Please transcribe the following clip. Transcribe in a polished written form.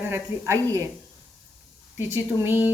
घरातली आई आहे, तिची तुम्ही.